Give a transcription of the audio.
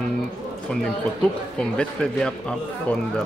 Von dem Produkt, vom Wettbewerb ab, von der